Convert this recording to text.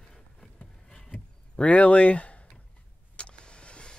Really?